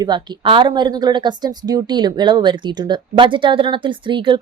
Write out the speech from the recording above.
ഒഴിവാക്കി. 6 മരുന്നുകളുടെ കസ്റ്റംസ് ഡ്യൂട്ടിയിലും ഇളവ് വരുത്തിയിട്ടുണ്ട്. ബജറ്റ് അവതരണത്തിൽ സ്ത്രീകൾക്കും